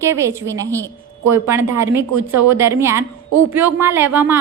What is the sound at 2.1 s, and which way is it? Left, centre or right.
Speech, right.